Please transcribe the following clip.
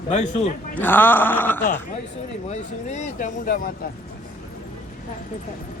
મૈસૂર. હા. મૈસૂરી, મૈસૂરી ચામુંડા માતા.